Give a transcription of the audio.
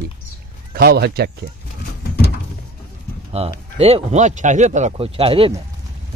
खाओ हचक के। हाँ, ए वहाँ चेहरे पर रखो, चेहरे में।